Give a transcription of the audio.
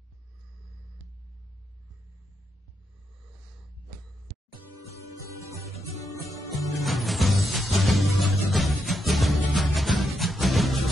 (no speech)